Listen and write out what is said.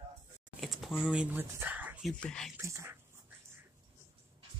It's pouring with.